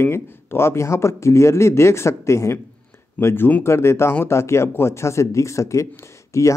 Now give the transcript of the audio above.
तो आप यहाँ पर क्लियरली देख सकते हैं, मैं जूम कर देता हूँ ताकि आपको अच्छा से दिख सके कि यहाँ।